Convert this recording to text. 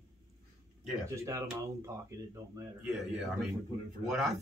Yeah. Just out of my own pocket, it don't matter. Yeah. I mean, what I